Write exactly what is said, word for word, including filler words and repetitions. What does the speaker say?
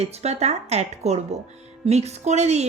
তেজপাতা অ্যাড করব। মিক্স করে দিয়ে।